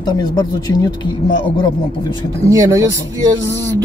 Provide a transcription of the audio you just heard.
Tam jest bardzo cieniutki i ma ogromną powierzchnię. Nie, no jest.